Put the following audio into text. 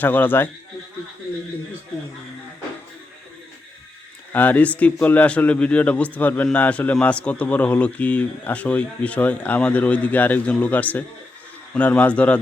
আশা করা যায়। আর স্কিপ করলে আসলে ভিডিওটা বুঝতে পারবেন না আসলে মাছ কত বড় হলো কি আসল বিষয়। আমাদের ওইদিকে আরেকজন লোক আসছে, ওনার মাছ ধরা।